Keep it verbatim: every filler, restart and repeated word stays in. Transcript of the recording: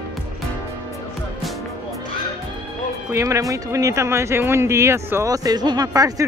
Coimbra é muito bonita, mas é um dia só, ou seja, uma parte.